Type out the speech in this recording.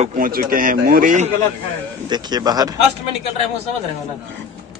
पहुंच चुके हैं मुरी, देखिए बाहर। फर्स्ट में निकल रहे हैं, समझ रहे हो ना।